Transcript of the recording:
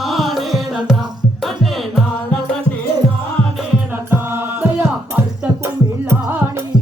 நானே நன்னா நன்னே நானே நானே நன்னா. தயா படுத்த குமிழாணி.